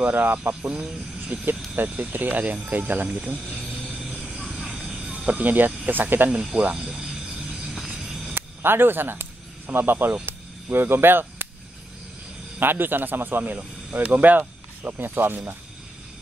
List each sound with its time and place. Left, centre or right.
0.0 s speech: right
4.0 s a sound: centre
5.1 s cricket: right
5.9 s speech: right
6.5 s speech: right
6.8 s speech: centre
8.1 s a sound: centre
8.4 s speech: right
10.2 s a sound: right
12.5 s a man's voice: right